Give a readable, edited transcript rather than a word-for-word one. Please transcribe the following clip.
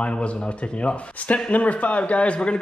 Mine was when I was taking it off. Step number 5, guys, we're gonna